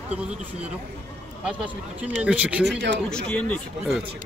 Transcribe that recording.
Yaptığımızı düşünüyorum. Kaç kaç bitti? Kim yendi? 3-2. 3-2 yendik. Evet.